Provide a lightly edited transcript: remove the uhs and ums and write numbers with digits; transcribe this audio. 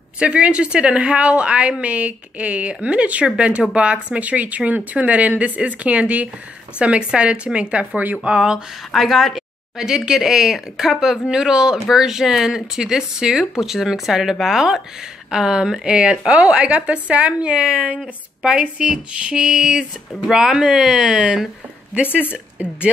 So if you're interested in how I make a miniature bento box, make sure you tune that in. This is candy, so I'm excited to make that for you all. I did get a cup of noodle version to this soup, which I'm excited about. And oh, I got the Samyang spicy cheese ramen. This is